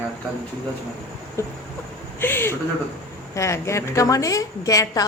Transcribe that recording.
গ্যাটকা লিচুর গাছ মানে ছোট ছোট। হ্যাঁ, গ্যাটকা মানে গ্যাটা।